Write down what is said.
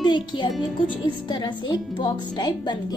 देखिए अब ये कुछ इस तरह से एक बॉक्स टाइप बन गया।